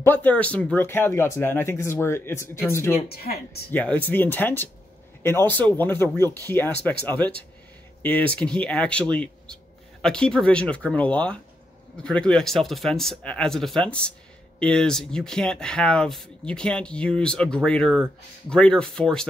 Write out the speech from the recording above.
But there are some real caveats to that, and I think this is where it turns into intent. Yeah, it's the intent, and also one of the real key aspects of it is, can he actually... A key provision of criminal law, particularly like self-defense as a defense, is you can't use a greater force.